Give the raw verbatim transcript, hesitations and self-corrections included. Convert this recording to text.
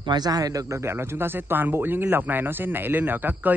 Ngoài ra thì được đặc điểm là chúng ta sẽ toàn bộ những cái lộc này nó sẽ nảy lên ở các cây.